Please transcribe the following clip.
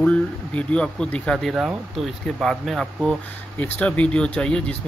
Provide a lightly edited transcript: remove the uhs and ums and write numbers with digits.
Full video आपको दिखा दे रहा हूँ। तो इसके बाद में आपको एक्स्ट्रा वीडियो चाहिए जिसमें।